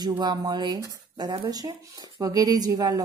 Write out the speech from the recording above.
જોવા મળે, બરાબર છે, વગેરે જેવા.